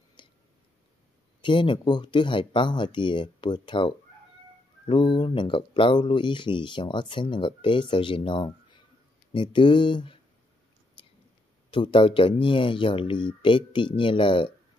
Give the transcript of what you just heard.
Thiab nws kuj twb hais paub hais tias puag thaum lub 24 lub 1 hlis xyoo 2023 txog zaum no, nws twb thu tau cov nyiaj yog li 3 tim nyiaj lawm.